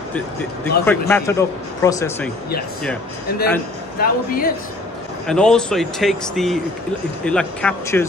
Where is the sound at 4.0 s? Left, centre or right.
Left.